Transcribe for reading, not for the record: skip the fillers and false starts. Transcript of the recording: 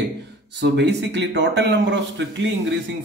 So basically total number of strictly increasing